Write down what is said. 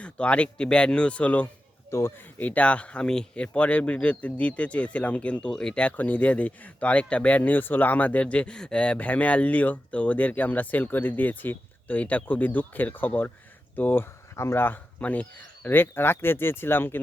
তো আরেকটি bad news হলো, তো এটা আমি এর পরের ভিডিওতে দিতে চেয়েছিলাম, কিন্তু এটা এখনই দিয়ে দিই। তো আরেকটা ব্যাড নিউজ হলো আমাদের যে ভ্যামে আর লিও, তো ওদেরকে আমরা সেল করে দিয়েছি। তো এটা খুবই দুঃখের খবর। তো আমরা মানে রাখতে চেয়েছিলাম, কিন্তু।